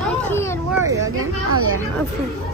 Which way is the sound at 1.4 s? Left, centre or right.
Right.